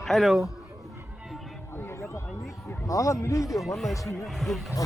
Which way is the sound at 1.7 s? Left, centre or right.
Left.